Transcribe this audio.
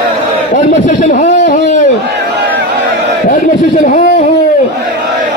Administration हाय हाय, administration हाय हाय।